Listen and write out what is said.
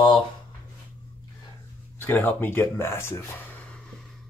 It's gonna help me get massive.